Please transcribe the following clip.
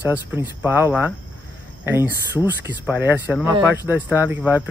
Acesso principal lá é em Susques, parece, é numa parte da estrada que vai